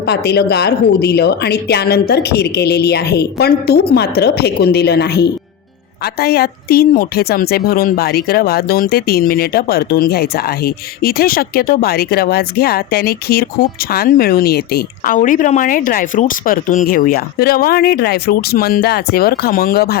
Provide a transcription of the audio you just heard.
पातेलं गार होऊ दिलं आणि त्यानंतर खीर केलेली आहे, पण तूप मात्र फेकून दिलं नाही. आता यात 3 मोठे चमचे भरून बारीक रवा 2 ते 3 मिनिटं परतून घ्यायचा आहे. इथे शक्यतो बारीक रवाच घ्या, त्याने खीर खूप छान मिळून येते. आवडीप्रमाणे ड्रायफ्रूट्स परतून घेऊया. रवा आणि ड्रायफ्रूट्स मंद आचेवर खमंग.